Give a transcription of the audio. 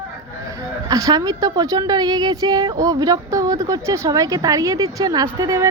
আর স্বামীর তো প্রচণ্ড রেগে গেছে, ও বিরক্ত বোধ করছে, সবাইকে তাড়িয়ে দিচ্ছে, নাচতে দেবে।